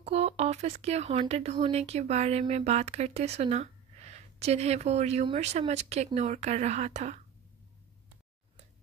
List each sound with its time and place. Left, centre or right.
0.0 s speech: right